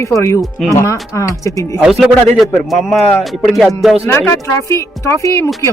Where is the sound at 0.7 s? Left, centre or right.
Left.